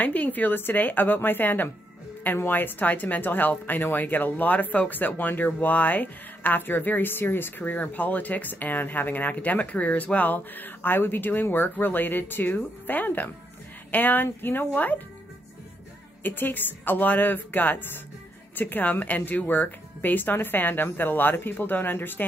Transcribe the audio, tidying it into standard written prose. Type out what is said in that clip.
I'm being fearless today about my fandom and why it's tied to mental health. I know I get a lot of folks that wonder why, after a very serious career in politics and having an academic career as well, I would be doing work related to fandom. And you know what? It takes a lot of guts to come and do work based on a fandom that a lot of people don't understand.